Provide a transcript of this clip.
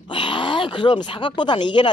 아, 그럼 사각보다는 이게 나.